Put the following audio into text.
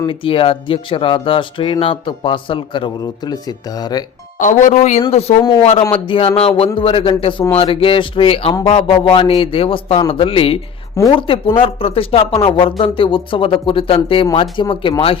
ಸಮಿತಿಯ ಅಧ್ಯಕ್ಷರಾದ ಶ್ರೀನಾಥ್ ಪಾಸಲ್ಕರ್ ಅವರು ತಿಳಿಸಿದ್ದಾರೆ. ಅವರು ಇಂದು ಸೋಮವಾರ ಮಧ್ಯಾಹ್ನ 1:30 ಗಂಟೆ ಸುಮಾರಿಗೆ ಶ್ರೀ ಅಂಬಾಭವಾನಿ ದೇವಸ್ಥಾನದಲ್ಲಿ ಮೂರ್ತಿ ಪುನರ್ ಪ್ರತಿಷ್ಠಾಪನಾ ವರ್ಧಂತಿ ಉತ್ಸವದ ಕುರಿತಂತೆ ಮಾಧ್ಯಮಕ್ಕೆ ಮಾಹಿತಿ.